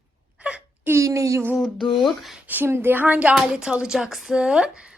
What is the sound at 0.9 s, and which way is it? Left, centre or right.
Speech, right.